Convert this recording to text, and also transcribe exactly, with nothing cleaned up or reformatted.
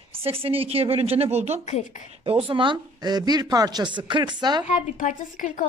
sekseni ikiye bölünce ne buldun? kırk. E, o zaman e, bir parçası kırk sa Her bir parçası kırk.